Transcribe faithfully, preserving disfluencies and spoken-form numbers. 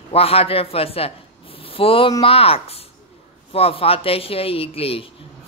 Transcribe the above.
One hundred percent full marks for Foundation English.